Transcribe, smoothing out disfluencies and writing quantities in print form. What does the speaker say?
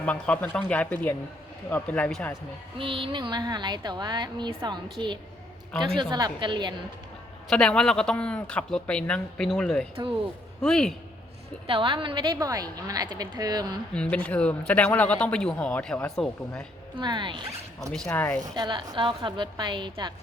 บางคอร์สมันต้องย้ายไปเรียนเป็นรายวิชาใช่ไหม มีหนึ่งมหาลัยแต่ว่ามีสองเขต อ๋อ ก็คือสลับ มีสองเขต กันเรียน แสดงว่าเราก็ต้องขับรถไปนั่งไปนู่นเลย ถูก เฮ้ย แต่ว่ามันไม่ได้บ่อย มันอาจจะเป็นเทอม อืมเป็นเทอม แสดงว่าเราก็ต้องไปอยู่หอแถวอโศกถูกไหม ไม่ อ๋อไม่ใช่ แต่เราขับรถไปจาก